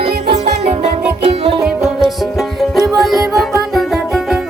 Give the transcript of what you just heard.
বলিব পানের দাদি, কি বলিব বেশি, কি বলিব পানের দাদি, কি।